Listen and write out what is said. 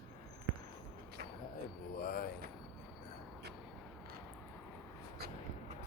Ay, buhay.